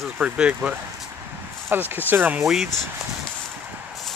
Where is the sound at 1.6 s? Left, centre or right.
Right.